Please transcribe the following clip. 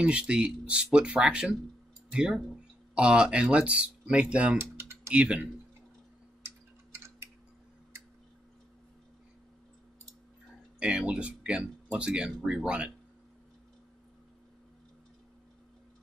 The split fraction here, and let's make them even. And we'll just, once again, rerun it.